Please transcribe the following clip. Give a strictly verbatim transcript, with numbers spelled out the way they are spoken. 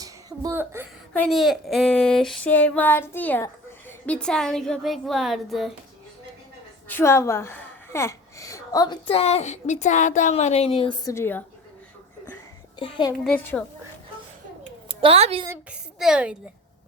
Bu hani e, şey vardı ya, bir tane köpek vardı. Chihuahua. Heh. O bir tane bir tane adam var hani ısırıyor. Hem de çok. Aa, bizimkisi de öyle.